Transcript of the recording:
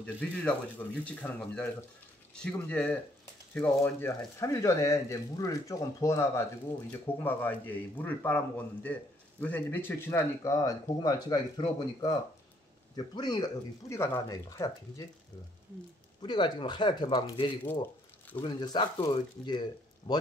이제 늦으려고 지금 일찍 하는 겁니다. 그래서 지금 이제 제가 이제 한 3일 전에 이제 물을 조금 부어놔 가지고 이제 고구마가 이제 물을 빨아먹었는데, 요새 이제 며칠 지나니까 고구마를 제가 이렇게 들어보니까 이제 뿌리가, 여기 뿌리가 나네, 이거 하얗게, 그지? 뿌리가 지금 하얗게 막 내리고, 여기는 이제 싹도 이제.